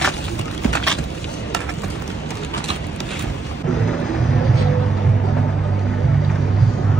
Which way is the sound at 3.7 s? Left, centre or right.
Centre.